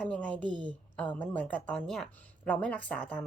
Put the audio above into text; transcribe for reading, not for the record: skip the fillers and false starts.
ำยังไงดีมันเหมือนกับตอนเนี้ยเราไม่รักษาตาม